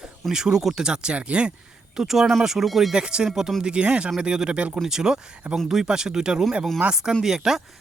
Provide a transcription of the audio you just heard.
উনি শুরু করতে যাচ্ছে আর কি। হ্যাঁ, তো চলেন আমরা শুরু করি। দেখছেন প্রথম দিকে, হ্যাঁ, সামনের দিকে দুইটা ব্যালকনি ছিল এবং দুই পাশে দুইটা রুম এবং মাঝখান দিয়ে একটা